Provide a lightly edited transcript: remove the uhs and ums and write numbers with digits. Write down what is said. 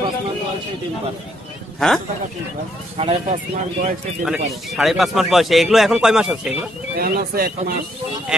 হ্যাঁ, 5.5 মাস বয়সে। মানে 5.5 মাস বয়সে। এগুলো এখন কয় মাস আছে? এগুলো এখন আছে 1 মাস।